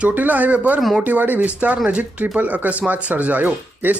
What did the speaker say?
Chotila highway પર મોટીવાડી વિસ્તાર નજીક ટ્રિપલ અકસ્માત સર્જાયો.